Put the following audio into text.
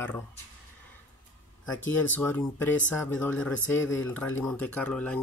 Aquí el Subaru Impreza WRC del Rally Monte Carlo del año.